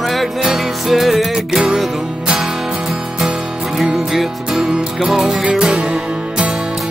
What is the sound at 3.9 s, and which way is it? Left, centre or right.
Music, centre.